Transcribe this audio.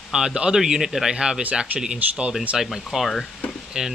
The other unit that I have is actually installed inside my car, and